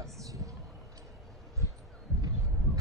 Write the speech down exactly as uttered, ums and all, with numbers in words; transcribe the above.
আসছি।